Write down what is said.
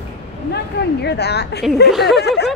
I'm not going near that.